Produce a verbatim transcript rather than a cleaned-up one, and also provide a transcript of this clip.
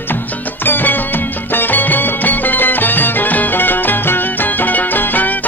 (no speech)